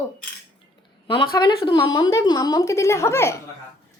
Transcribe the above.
মামা খাবে না, শুধু মাম্মাম দেব, মাম্মামকে দিলে হবে।